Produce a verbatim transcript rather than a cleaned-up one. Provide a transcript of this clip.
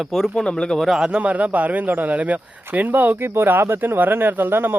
பொறுப்பும் நம்மளுக்கு வரும். அந்த மாதிரி தான் இப்போ அரவிந்தோட நிலைமையும். வெண்பாவுக்கு இப்போ ஒரு ஆபத்துன்னு வர நேரத்தில் தான் நம்ம.